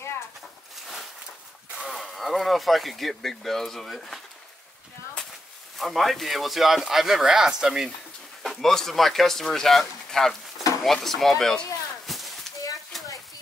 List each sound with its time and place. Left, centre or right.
1.9 s speech: centre
5.8 s speech: centre
8.4 s speech: centre
12.1 s a sound: centre